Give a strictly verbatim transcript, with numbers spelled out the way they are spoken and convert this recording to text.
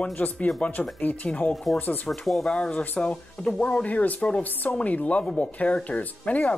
Wouldn't just be a bunch of eighteen hole courses for twelve hours or so, but the world here is filled with so many lovable characters. Many have